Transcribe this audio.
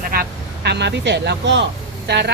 นะครับทำมาพิเศษแล้วก็จะ